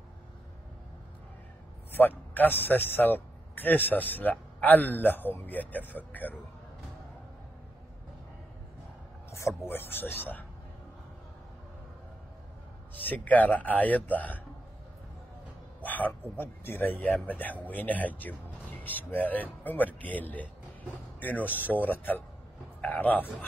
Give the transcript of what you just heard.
Faqasasa alqisas lacallahum yatafakkaruun. Qof walba way khusaysaa. Si gaara aayaddaa waxaan ugu dirayaa madaxweynaha Jabuuti Ismaaciil Cumar Geelle inuu Suurat al Acraaf.